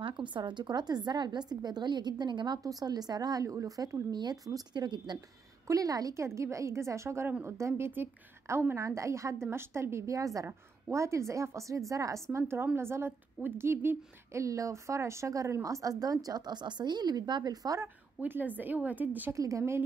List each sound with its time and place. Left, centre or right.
0.3 s a woman's voice: right
1.5 s a woman's voice: right
5.7 s a woman's voice: right
17.8 s a woman's voice: right
19.3 s a woman's voice: right